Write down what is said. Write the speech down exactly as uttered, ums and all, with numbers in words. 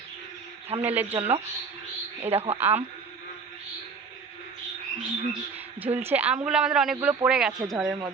থাম্বনেলের জন্য। এই দেখো আম ঝুলছে, আমগুলো আমাদের অনেকগুলো পড়ে গেছে ঝড়ের মধ্যে।